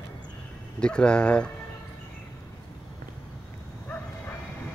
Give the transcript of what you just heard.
दिख रहा है।